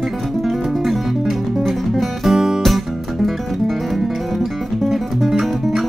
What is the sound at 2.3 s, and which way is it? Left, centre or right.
Music, centre.